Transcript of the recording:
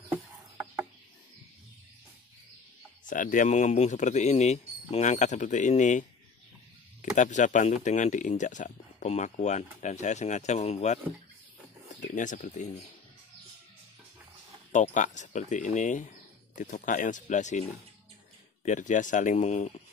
Saat dia mengembung seperti ini, mengangkat seperti ini, kita bisa bantu dengan diinjak saat pemakuan. Dan saya sengaja membuat bentuknya seperti ini, tokak seperti ini, di tokak yang sebelah sini, biar dia saling.